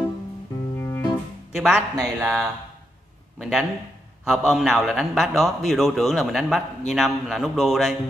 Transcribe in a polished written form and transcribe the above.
Cái bass này là mình đánh hợp âm nào là đánh bass đó. Ví dụ đô trưởng là mình đánh bass dây 5 là nốt đô đây.